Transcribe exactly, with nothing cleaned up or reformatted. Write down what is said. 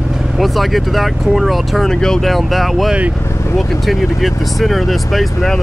Once I get to that corner, I'll turn and go down that way, and we'll continue to get the center of this basement out of